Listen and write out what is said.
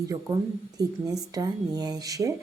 এরকম থিকনেসটা নিয়ে এসে।